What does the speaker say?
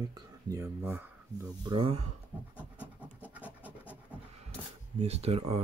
Nie ma. Dobra. Mr.